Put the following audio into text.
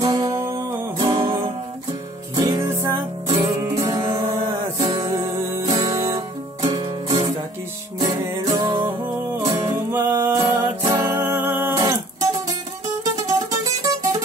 キルサクナス抱きしめろまた。